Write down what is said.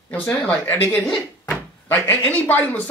You know what I'm saying? Like, and they get hit. Like, anybody on the